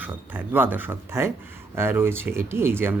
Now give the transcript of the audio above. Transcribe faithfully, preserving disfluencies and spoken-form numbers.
অধ্যায়, দ্বাদশ অধ্যায় রয়েছে এটি। এই যে আমরা।